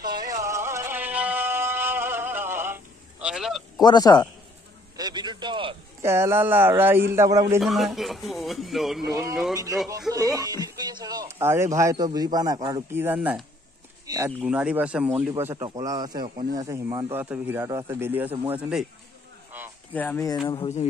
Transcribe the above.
ক'ত আছ? কেলা লাউৰা, ৰিল এটা বনাব লাগিছে নহয়। আৰে ভাই, তই বুজি পোৱা নাই কথাটো কি জান নাই? ইয়াত গুণাদীপ আছে, মনদীপ আছে, টকলাও আছে, অকণি আছে, সীমান্ত আছে, সিদ্ধাৰ্থ আছে, বেলি আছে, মই আছো দেই। যে আমি এনে ভাবিছো।